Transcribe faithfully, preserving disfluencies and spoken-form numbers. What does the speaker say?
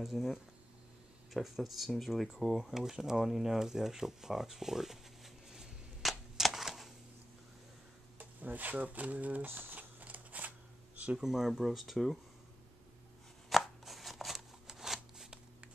In it, which I that seems really cool. I wish all I need now is the actual box for it. Next up is Super Mario Bros. two.